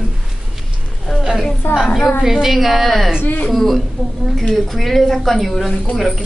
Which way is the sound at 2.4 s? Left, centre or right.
Centre.